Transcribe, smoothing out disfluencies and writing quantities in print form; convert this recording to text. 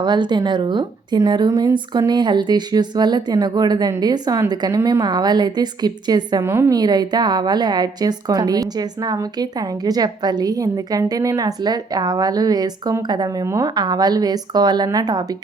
ఆవాలు తినరు. తినరు మీన్స్ కొన్ని హెల్త్ ఇష్యూస్ వల్ల తినకూడదండి. సో అందుకని మేము ఆవాలు అయితే స్కిప్ చేసాము. మీరైతే ఆవాలు యాడ్ చేసుకోండి. కమెంట్ చేసిన ఆమెకి thank you చెప్పాలి. ఎందుకంటే నేను అసలు ఆవాలు వేసుకోము కదా, మేము ఆవాలు వేసుకోవాలన్న టాపిక్.